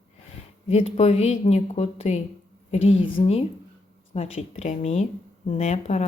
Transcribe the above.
Відповідні кути різні, значить, прямі не паралельні.